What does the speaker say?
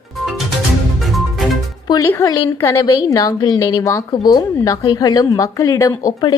புலிகளின் கனவை நாங்கள் நினைவாக்குவோம், நகைகளும் மக்களிடம்.